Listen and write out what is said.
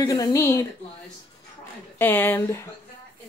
You're gonna need, and